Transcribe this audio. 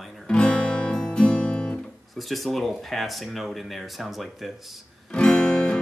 Minor. So it's just a little passing note in there. Sounds like this.